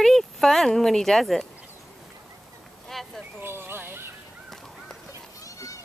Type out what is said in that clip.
Pretty fun when he does it. That's a boy.